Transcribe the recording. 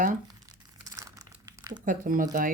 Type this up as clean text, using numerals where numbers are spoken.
Bu katımı da.